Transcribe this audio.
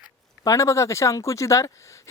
पानं बघा कशा अंकुचीदार.